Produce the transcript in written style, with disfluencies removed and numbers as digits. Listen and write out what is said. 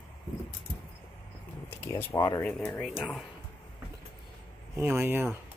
I don't think he has water in there right now. Anyway, yeah.